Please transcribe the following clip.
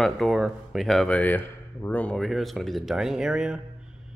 Front door, we have a room over here. It's going to be the dining area.